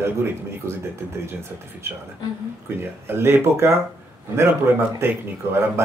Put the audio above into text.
Algoritmi di cosiddetta intelligenza artificiale. Quindi all'epoca non era un problema tecnico, era